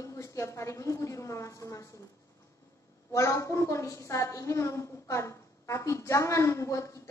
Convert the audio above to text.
Minggu setiap hari Minggu di rumah masing-masing. Walaupun kondisi saat ini melumpuhkan, tapi jangan membuat kita.